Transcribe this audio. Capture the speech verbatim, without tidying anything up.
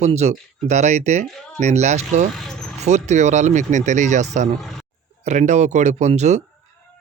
పుంజు ధర అయితే నేను లాస్ట్లో పూర్తి వివరాలు మీకు నేను తెలియజేస్తాను. రెండవ కోడి పుంజు.